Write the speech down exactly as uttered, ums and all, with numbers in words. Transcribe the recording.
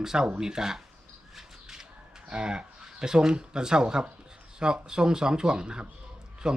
เช้านี่ก็ อ่าไปส่งตอนเช้าครับ ส่งสองช่วงนะครับ ช่วง